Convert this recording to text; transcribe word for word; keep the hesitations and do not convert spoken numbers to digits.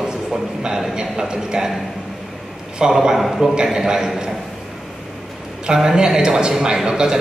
สู่คนขึ้นมาอะไรเงี้ยเราจะมีการ เฝ้าระวังร่วมกันอย่างไรนะครับ ครั้งนั้นเนี่ยในจังหวัดเชียงใหม่เราก็จะ